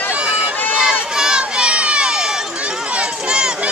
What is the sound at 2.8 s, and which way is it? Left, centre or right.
Run, right.